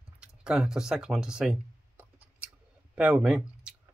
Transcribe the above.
Gonna have the second one to see. Bear with me.